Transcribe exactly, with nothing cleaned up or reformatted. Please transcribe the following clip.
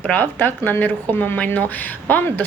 Прав, так, на нерухоме майно, вам.